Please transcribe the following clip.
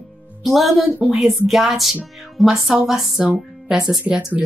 Plano, um resgate, uma salvação para essas criaturas.